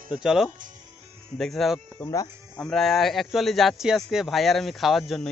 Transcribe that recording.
তো চলো দেখতে থাকো তোমরা। আমরা অ্যাকচুয়ালি যাচ্ছি আজকে ভাই আর আমি খাওয়ার জন্য।